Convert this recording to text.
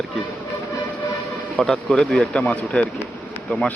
আর কি, হঠাৎ করে দুই একটা মাছ উঠে আর কি। তো।